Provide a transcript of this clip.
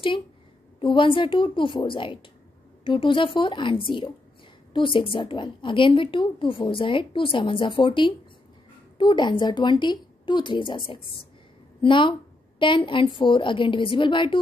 16, 2 ones are 2, 2 fours are 8, 2 twos are 4 and 0, 2 sixes are 12. Again with 2, 2 fours are 8, 2 sevens are 14, 2 tens are 20, 2 threes are 6. Now 10 and 4 again divisible by 2.